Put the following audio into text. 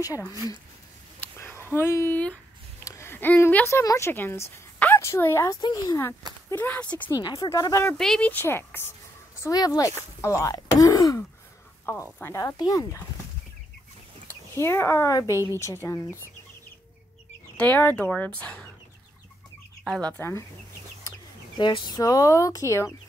Shadow. Hi. And we also have more chickens. Actually, I was thinking that we don't have 16. I forgot about our baby chicks. So we have like a lot. I'll find out at the end. Here are our baby chickens. They are adorbs. I love them. They're so cute.